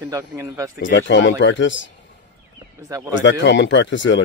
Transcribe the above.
Conducting an investigation. Is that common practice? Is that what I do? Is that common practice here?